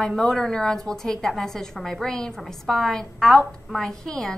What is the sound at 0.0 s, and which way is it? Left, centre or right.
A woman's voice, centre.